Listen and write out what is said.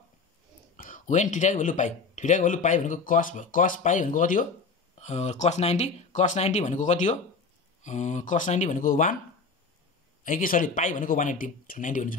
When थिटाको value pi, थिटाको value पाई भनेको कस भयो, कस पाई भनेको कति हो? कस 90, कस 90 भनेको कति हो? कस 90 भनेको 1 है कि, सरी, पाई भनेको 180, 90 भनेको।